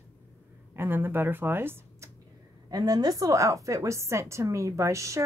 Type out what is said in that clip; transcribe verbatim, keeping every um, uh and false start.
And then the butterflies. And then this little outfit was sent to me by Cheryl.